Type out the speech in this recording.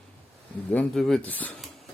Йдемо дивитись.